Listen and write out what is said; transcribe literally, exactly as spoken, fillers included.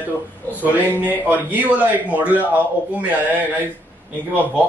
तो सोलेन ने और ये वाला एक मॉडल ओप्पो में आया है गाइस, इनके पास।